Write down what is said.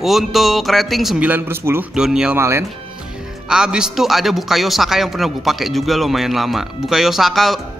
Untuk rating 9/10 Donyell Malen. Abis itu ada Bukayo Saka yang pernah gue pakai juga lumayan lama. Bukayo Saka.